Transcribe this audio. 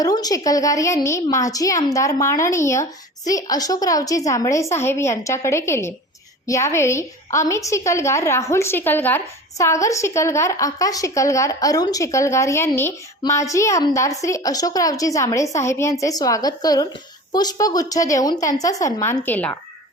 अरुण शिकलगार यांनी माजी आमदार माननीय श्री अशोकरावजी जांभळे साहेब यांच्याकडे केले. यावेळी अमित शिकलगार, राहुल शिकलगार, सागर शिकलगार, आकाश शिकलगार, अरुण शिकलगार यांनी माजी आमदार श्री अशोकरावजी जांभळे साहेब यांचे स्वागत करून पुष्पगुच्छ देऊन त्यांचा सन्मान केला.